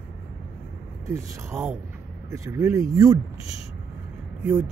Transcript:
This is how it's really huge, huge.